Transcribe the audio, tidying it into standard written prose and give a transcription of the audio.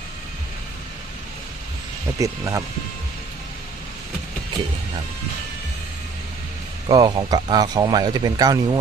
ไม่ติดนะครับ โอเคนะครับ ก็ของใหม่ก็จะเป็น 9 นิ้ว